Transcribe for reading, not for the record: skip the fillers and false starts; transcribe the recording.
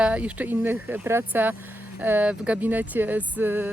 Jeszcze innych praca w gabinecie z